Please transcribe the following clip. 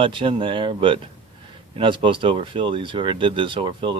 Much in there, but you're not supposed to overfill these. Whoever did this overfilled.